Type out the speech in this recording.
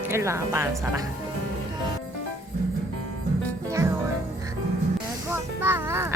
일로 와봐, 안설아. 귀여워. 아빠.